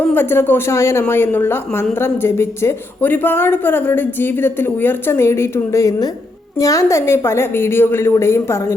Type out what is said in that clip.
ഓം വജ്രഘോഷായ നമ എന്നുള്ള മന്ത്രം ജപിച്ച് ഒരുപാട് പേർ അവരുടെ ജീവിതത്തിൽ ഉയർച്ച നേടിയിട്ടുണ്ട് എന്ന് ഞാൻ തന്നെ പല വീഡിയോകളിലൂടെയും പറഞ്ഞു.